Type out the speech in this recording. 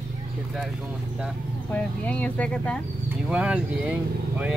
¿Qué tal? ¿Cómo está? Pues bien, ¿y usted qué tal? Igual, bien. Oye,